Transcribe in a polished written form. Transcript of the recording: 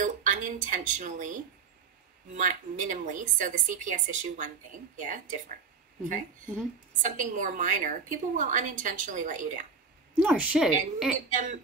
Unintentionally, minimally. So the CPS issue, one thing, yeah, different. Okay. Something more minor, people will unintentionally let you down. No shit. And you give them